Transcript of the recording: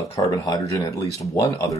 Carbon, hydrogen, at least one other.